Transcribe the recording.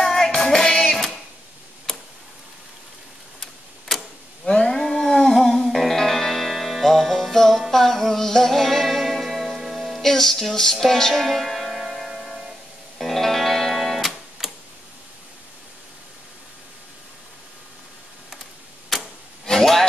Like we Oh, although our love is still special. Why?